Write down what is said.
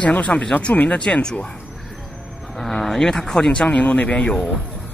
贤路上比较著名的建筑，因为它靠近江宁路那边有。